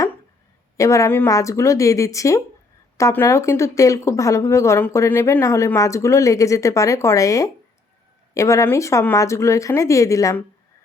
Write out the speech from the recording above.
এবার আমি মাছগুলো দিয়ে দিচ্ছি। তো আপনারাও কিন্তু তেল খুব ভালোভাবে গরম করে নেবেন, না হলে মাছগুলো লেগে যেতে পারে কড়াইয়ে। এবার আমি সব মাছগুলো এখানে দিয়ে দিলাম।